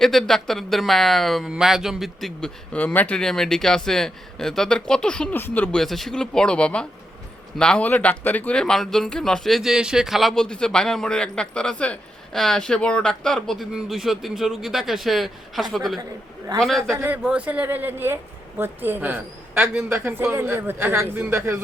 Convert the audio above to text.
এদের ডাক্তারদের মায়াজম ভিত্তিক ম্যাটেরিয়া মেডিকা আছে, তাদের কত সুন্দর সুন্দর বই আছে, সেগুলো পড়ো বাবা। না হলে ডাক্তারি করে মানুষজনকে নষ্ট। এই যে সে খালা বলতেছে বাইনার মোড়ের এক ডাক্তার আছে, সে বড় ডাক্তার, প্রতিদিন 200-300 রুগী দেখে সে হাসপাতালে, মানে দেখেন বউ ছেলে পেলে নিয়ে ভর্তি হয়ে হ্যাঁ, গেছে। একদিন দেখেন ছেলে নিয়ে ভর্তি হয়ে একদিন দেখে।